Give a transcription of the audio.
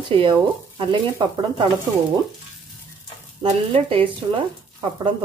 ചെയ്യാവൂ, അല്ലെങ്കിൽ പപ്പടം തണുത്തു പോകും. നല്ല ടേസ്റ്റുള്ള പപ്പടം.